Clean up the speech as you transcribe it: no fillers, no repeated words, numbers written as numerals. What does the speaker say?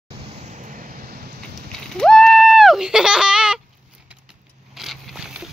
Woo!